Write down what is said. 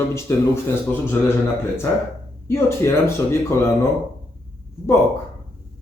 Robić ten ruch w ten sposób, że leżę na plecach i otwieram sobie kolano w bok.